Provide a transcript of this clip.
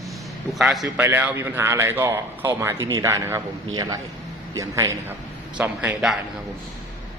ลูกค้าซื้อไปแล้วมีปัญหาอะไรก็เข้ามาที่นี่ได้นะครับ ผมมีอะไรเปลี่ยนให้นะครับ ซ่อมให้ได้นะครับผม